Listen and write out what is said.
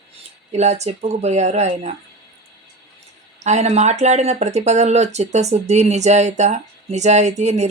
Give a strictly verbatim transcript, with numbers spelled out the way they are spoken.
ఇలా చెప్పుకుపోయారు ఆయన. ఆయన మాట్లాడిన ప్రతి పదంలో చిత్తశుద్ధి, నిజాయిత నిజాయితీ.